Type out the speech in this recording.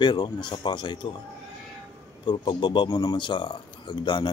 Pero nasa Pasay ito ha. Pero pagbaba mo naman sa hagdanan.